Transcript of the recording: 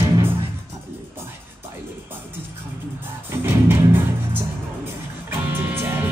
ไปเลยไปไปเลยไปที่จะคอยดูแล ใจงอแงไปเธอแท้